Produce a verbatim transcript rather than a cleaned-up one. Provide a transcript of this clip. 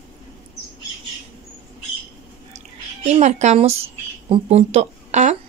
Y marcamos un punto A.